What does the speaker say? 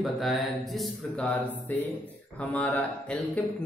बताया जिस प्रकार से हमारा एल्केप्ट।